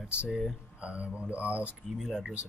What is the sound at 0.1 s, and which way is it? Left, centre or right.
Speech, centre.